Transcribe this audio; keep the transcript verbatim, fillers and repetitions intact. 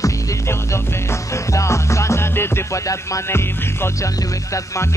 Feeling you're the best. Lord, Conda the Zipper, that's my name. Culture and lyrics, that's my